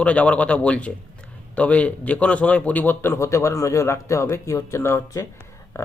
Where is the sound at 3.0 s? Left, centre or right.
Left.